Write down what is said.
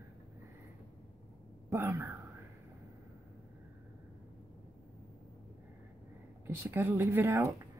Bummer. Guess I gotta leave it out.